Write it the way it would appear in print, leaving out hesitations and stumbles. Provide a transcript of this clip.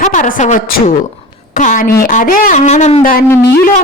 పరచవచ్చు. కానీ అదే ఆనందాన్ని నీలో